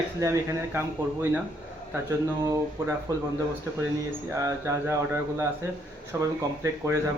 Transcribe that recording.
Actually আমি এখানে কাম করবোই না, তার জন্য পুরো ফুল বন্দোবস্ত করে নিয়েছি। আর যা যা অর্ডারগুলো আছে সব আমি কমপ্লিট করে যাব।